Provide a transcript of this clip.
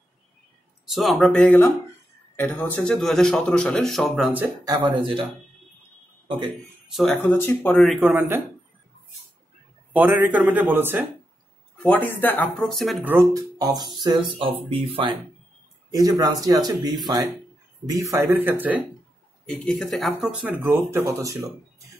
So আমরা পেয়ে গেলাম এটা হচ্ছে যে 2017 সালের সব ব্রাঞ্চের অ্যাভারেজ এটা। ওকে, সো এখন যাচ্ছি পরের রিকোয়ারমেন্টে। পরের রিকোয়ারমেন্টে বলেছে what is the approximate growth of sales of B5। এই যে ব্রাঞ্চটি আছে B5, B5 এর ক্ষেত্রে এক্ষেত্রে অ্যাপ্রক্সিমেট গ্রোথটা কত ছিল?